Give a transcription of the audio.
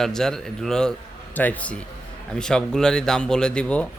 Charger, এটা হলো type C. আমি সবগুলোরই দাম বলে দিব।